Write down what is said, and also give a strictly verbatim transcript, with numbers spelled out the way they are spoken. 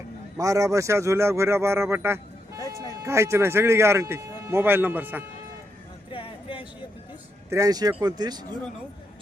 मारा बशा, झुल्या घुऱ्या, बारा बटा. काहीच नाही. काहीच नाही, सगळी guarantee. Mobile number सांग. त्र्याऐंशी एकोणतीस. त्र्याऐंशी एकोणतीस. झिरो नऊ.